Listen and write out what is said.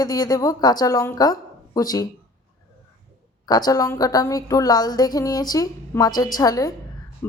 দিয়ে দেবো কাঁচা লঙ্কা কুচি। কাঁচা লঙ্কাটা আমি একটু লাল দেখে নিয়েছি মাছের ঝালে।